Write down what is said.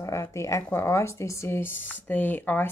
The Aquaice. This is the ice